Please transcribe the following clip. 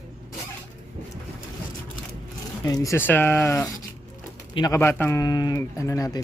Ayan, isa sa pinakabatang ano natin.